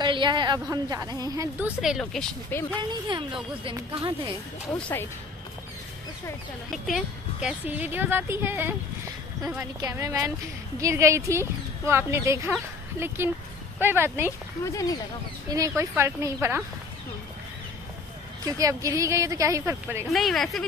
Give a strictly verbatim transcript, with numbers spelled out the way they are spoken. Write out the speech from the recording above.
कर लिया है, अब हम जा रहे हैं दूसरे लोकेशन पे। इधर नहीं थे हम लोग उस दिन, कहाँ थे? उस साइड। उस साइड चलो। देखते हैं कैसी वीडियोस आती है। हमारी कैमरामैन गिर गई थी, वो आपने देखा, लेकिन कोई बात नहीं, मुझे नहीं लगा कुछ, इन्हें कोई फ़र्क नहीं पड़ा क्योंकि अब गिर ही गई है तो क्या ही फ़र्क पड़ेगा। नहीं वैसे भी।